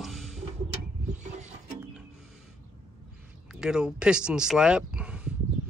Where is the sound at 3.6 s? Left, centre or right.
Centre.